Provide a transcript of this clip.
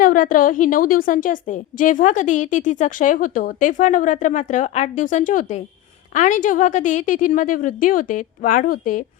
नवरात्र ही 9 दिवसांची असते. जेव्हा कधी तिथीचा क्षय होतो तेव्हा नवरात्र मात्र 8 दिवसांचे होते आणि जेव्हा कधी तिथींमध्ये वृद्धी होते, वाढ होते.